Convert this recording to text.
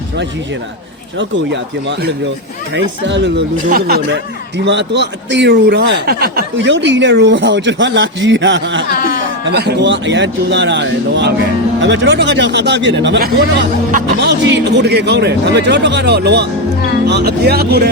ကျွန်တော်ရည်ချင်တာကျွန်တော်ကိုကြီးအပြင်မှာအဲ့လိုမျိုး gangster လို့လူဆိုးလို့နဲ့ဒီမှာတော့အသေးရိုထားသူရုပ်တည်နဲ့ရိုမာကိုကျွန်တော်လာရည်တာဒါပေမဲ့အကိုကအရန်ကြိုးစားထားတယ်လုံးဝဒါပေမဲ့ကျွန်တော်တော့ကကြောင့်ဟာတာဖြစ်တယ်ဒါပေမဲ့အကိုတော့အမောက်ကြီးအကိုတကယ်ကောင်းတယ်ဒါပေမဲ့ကျွန်တော်တော့ကတော့လုံးဝအပြင်အကို။